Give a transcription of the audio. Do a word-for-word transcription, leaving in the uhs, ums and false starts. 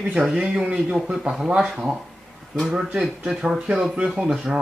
一不小心用力就会把它拉长。所以说这这条贴到最后的时候。